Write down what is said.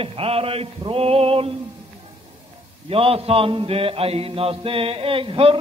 Herøy Troll. Ja, sann det einaste eg.